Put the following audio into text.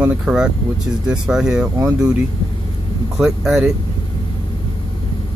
Want to correct, which is this right here, on duty. You click edit.